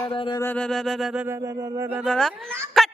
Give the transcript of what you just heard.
Cut.